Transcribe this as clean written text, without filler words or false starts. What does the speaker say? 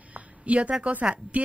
Y otra cosa,